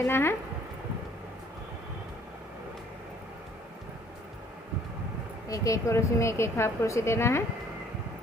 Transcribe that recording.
देना है। एक एक क्रोशी में एक एक हाफ क्रोशी देना है।